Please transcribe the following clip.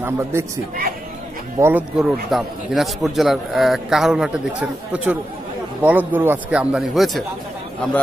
আমরা দেখছি বলদ গরুর দাম দিনাজপুর জেলার কাহারোলহাটে দেখছেন প্রচুর বলদ গরু আজকে আমদানি হয়েছে। আমরা